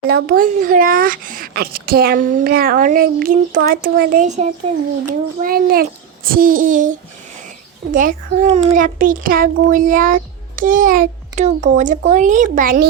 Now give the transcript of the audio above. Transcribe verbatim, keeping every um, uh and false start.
Hello বন্ধুরা, আজকে আমরা অনেকদিন পর তোমাদের সাথে ভিডিও বানাচ্ছি। দেখো, আমরা পিঠাগুলাকে একটু গোল করে বানিয়ে।